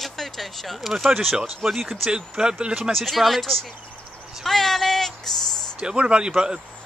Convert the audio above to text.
A photo shot. A photo shot. Well, you could do a little message for Alex. Hi, Alex. What about your brother?